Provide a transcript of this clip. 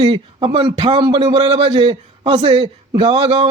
आपण ठामपणे उभं राहायला पाहिजे, असे गावागावा.